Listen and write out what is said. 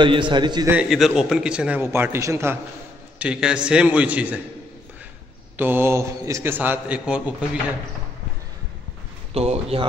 ये सारी चीज़ें, इधर ओपन किचन है, वो पार्टीशन था, ठीक है, सेम वही चीज़ है। तो इसके साथ एक और ऊपर भी है। तो यहाँ।